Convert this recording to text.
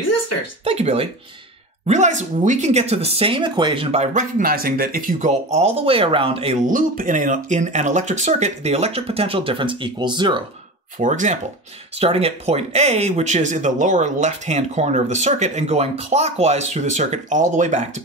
Resistors. Thank you, Billy. Realize we can get to the same equation by recognizing that if you go all the way around a loop in an electric circuit, the electric potential difference equals zero. For example, starting at point A, which is in the lower left-hand corner of the circuit, and going clockwise through the circuit all the way back to